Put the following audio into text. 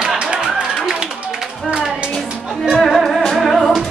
Everybody's girl.